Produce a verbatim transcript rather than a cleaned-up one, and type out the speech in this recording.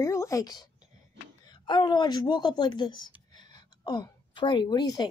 Your legs? I don't know, I just woke up like this. Oh, Freddy, what do you think?